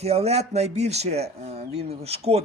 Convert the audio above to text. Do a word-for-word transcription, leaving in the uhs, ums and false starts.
Фіолет найбільше е, він шкодить.